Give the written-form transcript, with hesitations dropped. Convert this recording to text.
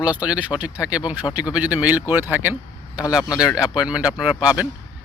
যদি সঠিক থাকে এবং সঠিকভাবে যদি মেইল করে থাকেন, তাহলে আপনাদের অ্যাপয়েন্টমেন্ট আপনারা পাবেন।